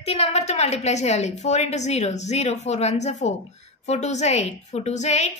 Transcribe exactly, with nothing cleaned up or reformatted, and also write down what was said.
ప్రతి నెంబర్తో multiply చేయాలి. Four into zero zero, four one జా four, four two జా eight, four two జా ఎయిట్.